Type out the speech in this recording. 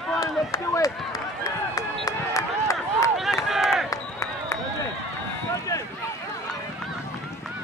Let's do it.